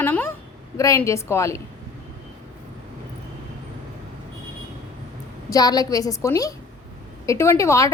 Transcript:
మనము గ్రైండ్ చేసుకోవాలి. జార్లోకి వేసేసుకొని ఎటువంటి వాటర్